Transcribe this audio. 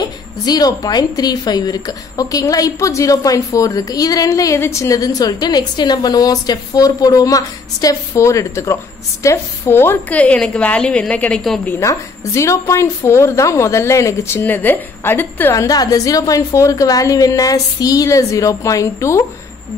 0.35 இருக்கு. ஓகேங்களா? இப்போ 0.4 இருக்கு. இது ரெண்டுல எது சின்னதுன்னு சொல்லிட்டு நெக்ஸ்ட் என்ன பண்ணுவோம்? ஸ்டெப் 4 போடுவோமா? ஸ்டெப் 4 எடுத்துக்கிறோம். ஸ்டெப் 4க்கு எனக்கு வேல்யூ என்ன கிடைக்கும் அப்படின்னா 0.4 தான் முதல்ல எனக்கு சின்னது. அடுத்து அந்த 0.4க்கு வேல்யூ என்ன? சில 0.2.